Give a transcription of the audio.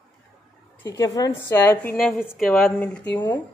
ठीक है फ्रेंड्स, चाय पीने फिर इसके बाद मिलती हूँ।